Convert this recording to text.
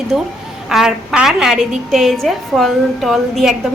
সিঁদুর আর পান, আর এদিকটা এই যে ফল টল দিয়ে একদম।